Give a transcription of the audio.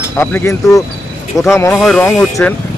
আপনি কিন্তু কোথাও মনে হয় রং হচ্ছেন।